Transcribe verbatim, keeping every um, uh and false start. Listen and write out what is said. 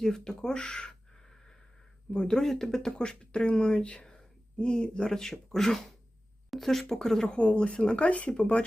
Також, бо й друзі тебе також підтримують. І зараз ще покажу. Це ж поки розраховувалася на касі, побачила.